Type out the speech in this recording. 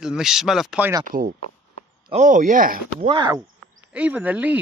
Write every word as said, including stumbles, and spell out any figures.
And the smell of pineapple. Oh yeah, wow. Even the leaves.